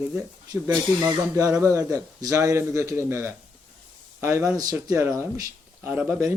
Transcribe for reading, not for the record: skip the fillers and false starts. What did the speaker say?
Dedi. Şu Beytülmal'dan bir araba verdi. Zairemi götüreyim eve. Hayvanın sırtı yaralanmış. Araba benim.